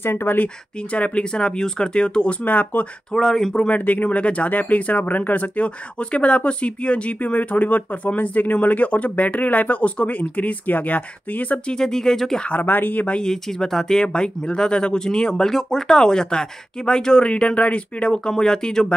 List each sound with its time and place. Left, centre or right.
0.0 s speech: left
0.9 s speech: left
1.3 s speech: centre
2.4 s speech: left
3.1 s speech: centre
3.6 s speech: left
5.9 s speech: left
11.6 s speech: centre
12.4 s speech: left
13.2 s speech: centre
14.0 s speech: left